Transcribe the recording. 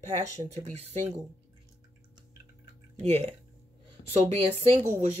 Passion to be single. Yeah. So being single was